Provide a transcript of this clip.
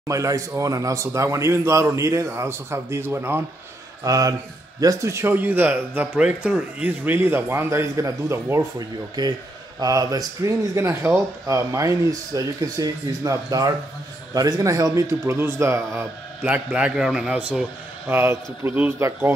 My lights on, and also that one, even though I don't need it, I also have this one on. And just to show you that the projector is really the one that is gonna do the work for you, okay? The screen is gonna help. Mine is, you can see, is not dark, but it's gonna help me to produce the black background and also to produce the